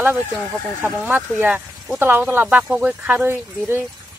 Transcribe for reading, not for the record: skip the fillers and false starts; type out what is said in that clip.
Bai chwng hopung sapung ma thuya, utla utla bakhogwi kharwi birwi.